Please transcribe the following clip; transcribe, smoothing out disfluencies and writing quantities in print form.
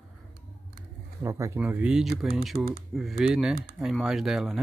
Vou colocar aqui no vídeo pra gente ver, né, a imagem dela, né?